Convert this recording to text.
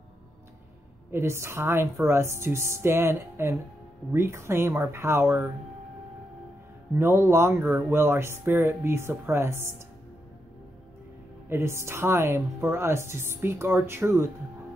It is time for us to stand and reclaim our power. No longer will our spirit be suppressed. It is time for us to speak our truth.